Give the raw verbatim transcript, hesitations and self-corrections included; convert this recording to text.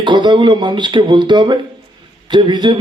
কথাগুলো মানুষকে বলতে হবে যে বিজেপি।